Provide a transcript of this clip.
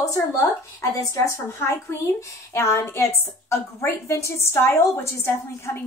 Closer look at this dress from HiQueen, and it's a great vintage style, which is definitely coming